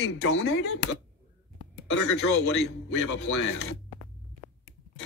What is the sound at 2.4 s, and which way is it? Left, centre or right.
Speech, left.